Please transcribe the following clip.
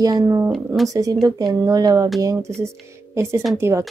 Ya no sé, siento que no lava bien. Entonces este es antibacterial.